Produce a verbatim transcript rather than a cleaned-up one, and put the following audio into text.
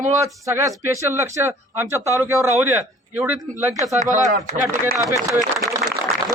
त्यामुळं सगळ्यात स्पेशल लक्ष आमच्या तालुक्यावर राहू द्या, एवढीच लंके साहेबाला या ठिकाणी अपेक्षा व्यक्त करतो.